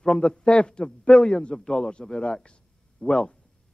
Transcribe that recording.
From the theft of billions of dollars of Iraq's wealth.